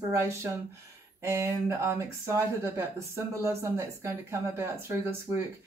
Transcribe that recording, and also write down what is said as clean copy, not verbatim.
Inspiration, and I'm excited about the symbolism that's going to come about through this work.